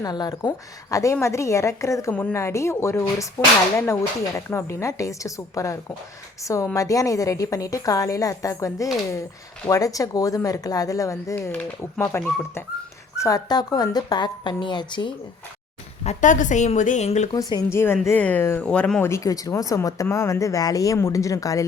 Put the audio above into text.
நல்லாயிருக்கும். அதே மாதிரி இறக்குறதுக்கு முன்னாடி ஒரு ஒரு ஸ்பூன் நல்லெண்ணெய் ஊற்றி இறக்கணும் அப்படின்னா டேஸ்ட்டு சூப்பராக இருக்கும். ஸோ மத்தியானம் இதை ரெடி பண்ணிவிட்டு காலையில் அத்தாக்கு வந்து உடச்ச கோதுமை இருக்குல்ல, அதில் வந்து உப்புமா பண்ணி கொடுத்தேன். ஸோ அத்தாக்கும் வந்து பேக் பண்ணியாச்சு. அத்தாக்கு செய்யும் போதே எங்களுக்கும் செஞ்சு வந்து ஓரமாக ஒதுக்கி வச்சுருவோம். ஸோ மொத்தமாக வந்து வேலையே முடிஞ்சிடும் காலையில்.